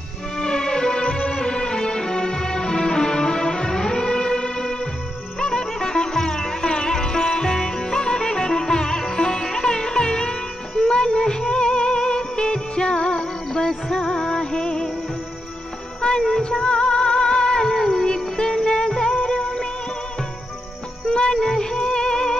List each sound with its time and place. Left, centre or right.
0.4 s music: centre
5.4 s sitar: centre
16.0 s music: centre
21.1 s music: left